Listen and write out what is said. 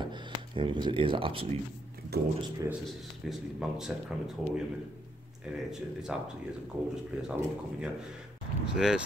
You know, because it is an absolutely gorgeous place. This is basically Mountsett Crematorium, and it's absolutely is a gorgeous place. I love coming here. So there's